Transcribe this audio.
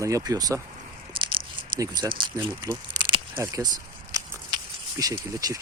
Yapıyorsa ne güzel, ne mutlu. Herkes bir şekilde çift.